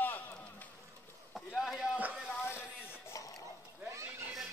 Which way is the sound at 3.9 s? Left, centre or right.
Right.